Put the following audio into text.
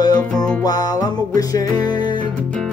Well, for a while I'm a wishing.